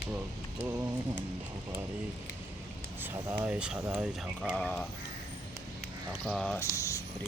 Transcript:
একদম অন্ধকারে সাদায় সাদায় ঢাকা আকাশ।